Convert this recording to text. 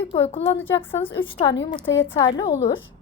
Büyük boy kullanacaksanız 3 tane yumurta yeterli olur.